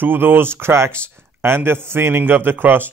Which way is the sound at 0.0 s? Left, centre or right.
Right.